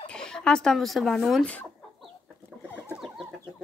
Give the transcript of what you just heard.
Asta am vrut să vă anunț.